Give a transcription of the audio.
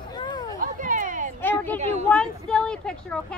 Open! And we're going to do one silly picture, okay?